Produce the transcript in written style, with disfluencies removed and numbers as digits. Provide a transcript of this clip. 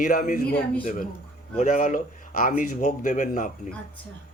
নিরামিষ ভোগ দেবেন। বোঝা গেল? আমিষ ভোগ দেবেন না আপনি। আচ্ছা।